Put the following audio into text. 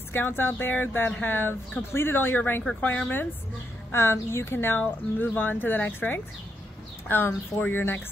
Scouts out there that have completed all your rank requirements, you can now move on to the next rank for your next